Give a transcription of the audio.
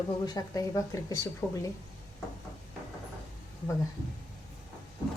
बघू शकता ही भाकरी कशी फुगली बघा.